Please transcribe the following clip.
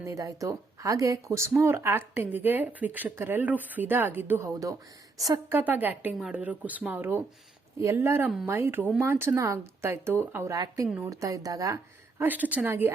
ಇದಾಯಿತು. ಹಾಗೆ ಕುಸುಮಾ ಅವ್ರ ಆ್ಯಕ್ಟಿಂಗಿಗೆ ವೀಕ್ಷಕರೆಲ್ಲರೂ ಫಿದಾ ಆಗಿದ್ದು ಹೌದು. ಸಖತ್ತಾಗಿ ಆ್ಯಕ್ಟಿಂಗ್ ಮಾಡಿದ್ರು ಕುಸುಮಾ ಅವರು. ಎಲ್ಲರ ಮೈ ರೋಮಾಂಚನ ಆಗ್ತಾ ಇತ್ತು ಅವ್ರ ಆ್ಯಕ್ಟಿಂಗ್ ನೋಡ್ತಾ ಇದ್ದಾಗ. ಅಷ್ಟು ಚೆನ್ನಾಗಿ.